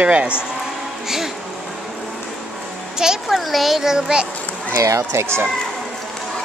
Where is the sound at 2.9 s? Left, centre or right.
Centre.